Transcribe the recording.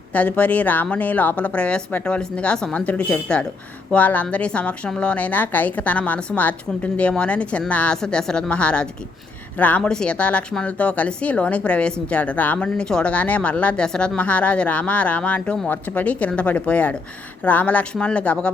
తదుపరి రాముని లోపల ప్రవేశపెట్టవలసిందిగా సుమంత్రుడు చెబుతాడు. వాళ్ళందరి సమక్షంలోనైనా కైక తన మనసు మార్చుకుంటుందేమోనని చిన్న ఆశ దశరథ మహారాజుకి. రాముడు సీతాలక్ష్మణులతో కలిసి లోనికి ప్రవేశించాడు. రాముడిని చూడగానే మరలా దశరథ మహారాజు రామ రామ అంటూ మూర్ఛపడి క్రింద పడిపోయాడు. రామలక్ష్మణులు గబగబా.